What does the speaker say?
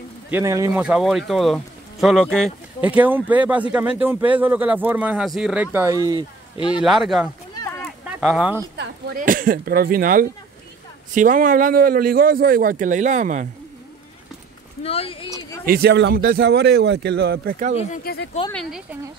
Tienen el mismo sabor y todo. Solo que es que es un pez, básicamente es un pez, solo que la forma es así recta y larga. Ajá. Por eso. Pero al final, si vamos hablando de lo ligoso, igual que la ilama. No, y si hablamos del sabor, es igual que los pescados. Dicen que se comen, dicen eso.